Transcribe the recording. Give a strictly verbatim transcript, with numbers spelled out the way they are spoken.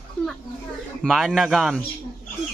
মায়ের না গান?